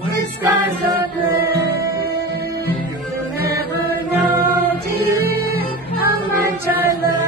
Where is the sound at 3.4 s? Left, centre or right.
Left.